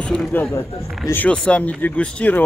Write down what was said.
Ребята, еще сам не дегустировал.